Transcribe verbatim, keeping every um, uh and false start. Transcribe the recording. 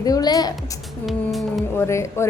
இதுவில் ஒரு ஒரு.